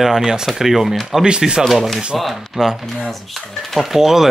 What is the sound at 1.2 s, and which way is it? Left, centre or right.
Speech, right.